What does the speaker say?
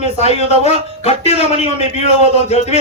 ಸಾಯುವುದವು, ಕಟ್ಟಿದ ಮನಿಯೊಮ್ಮೆ ಬೀಳುವುದು ಅಂತ ಹೇಳ್ತೀವಿ.